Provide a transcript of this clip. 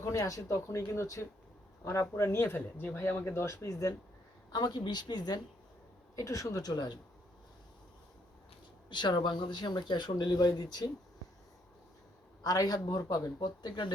যখনই আসে তখনই কিন্তু হচ্ছে আমার আপুরা নিয়ে ফেলে যে ভাই আমাকে 10 পিস দেন, আমাকে 20 পিস দেন, একটু সুন্দর চলে আসবে। সারা বাংলাদেশে আমরা cash on delivery দিচ্ছি। 2.5 হাত ভর পাবেন প্রত্যেকটা।